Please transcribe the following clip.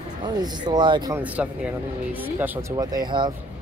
Oh, there's just a lot of common stuff in here, nothing really special to what they have.